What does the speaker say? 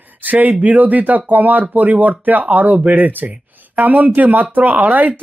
সেই বিরোধিতা কমার পরিবর্তে আরও বেড়েছে। এমনকি মাত্র 2.5।